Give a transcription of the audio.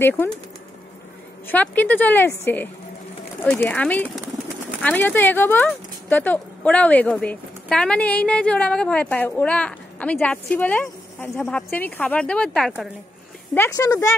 দেখুন সব কিন্তু চলে এসছে। ওই যে আমি যত এগোবো তত ওরাও এগোবে। তার মানে এই নয় যে ওরা আমাকে ভয় পায়, ওরা আমি যাচ্ছি বলে ভাবছে আমি খাবার দেবো, তার কারণে। দেখ শোনো, দেখ।